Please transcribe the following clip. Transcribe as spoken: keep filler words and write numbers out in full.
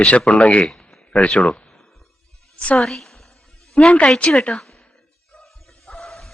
വിശപ്പുണ്ടെങ്കിൽ കഴിച്ചോളൂ. സോറി, ഞാൻ കഴിച്ചു കേട്ടോ.